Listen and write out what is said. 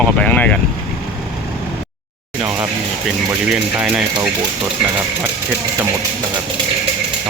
เข้าไปข้างในกัน พี่น้องครับนี่เป็นบริเวณภายในพระอุโบสถนะครับ วัดเพชรสมุทรนะครับ